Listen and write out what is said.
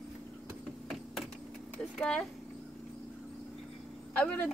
This guy. I'm gonna